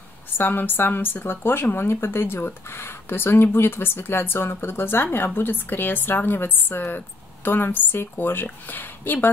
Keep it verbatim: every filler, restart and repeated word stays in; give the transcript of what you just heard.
Самым-самым светлокожим он не подойдет. То есть он не будет высветлять зону под глазами, а будет скорее сравнивать с тоном всей кожи. И